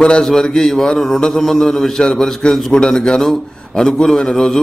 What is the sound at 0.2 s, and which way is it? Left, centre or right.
A man's voice, centre.